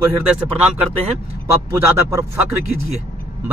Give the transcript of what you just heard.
हृदय से प्रणाम करते हैं। पप्पू यादव पर फख्र कीजिए।